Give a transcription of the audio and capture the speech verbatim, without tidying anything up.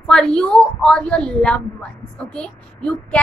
For you or your loved ones. Okay, you can.